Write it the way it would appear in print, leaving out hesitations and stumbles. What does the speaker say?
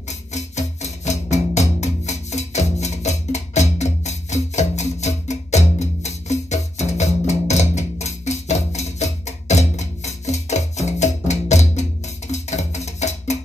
(no speech)